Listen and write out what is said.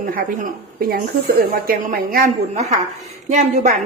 นะคะพี่น้องเป็นหยังคือเสอิญว่าแกงหน่อไม้งานบุญเนาะค่ะยามอยู่บ้าน